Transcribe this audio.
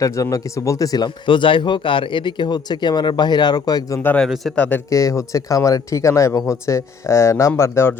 জন্য কিছু বলতেছিলাম। তো যাই হোক, আর এদিকে হচ্ছে ক্যামেরার বাইরে আরো কয়েকজন দাঁড়ায় রয়েছে, তাদেরকে হচ্ছে খামারের ঠিকানা এবং হচ্ছে নাম্বার দেওয়ার।